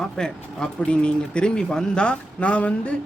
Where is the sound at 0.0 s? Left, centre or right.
Centre.